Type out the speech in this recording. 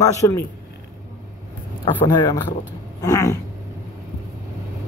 12%. عفوا، هاي أنا خربطت.